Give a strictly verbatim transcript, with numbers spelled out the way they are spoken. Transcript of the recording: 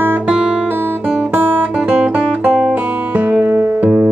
(no speech)